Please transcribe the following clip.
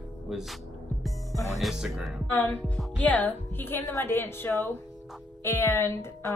Was on Instagram. Yeah, he came to my dance show, and